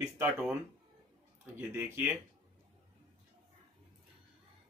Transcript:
पिस्ता टोन, ये देखिए।